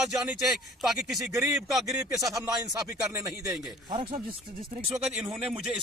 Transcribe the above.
जानी चाहिए ताकि किसी गरीब का गरीब के साथ हम नाइंसाफी करने नहीं देंगे। फारूक साहब, जिस तरह इस वक्त इन्होंने मुझे।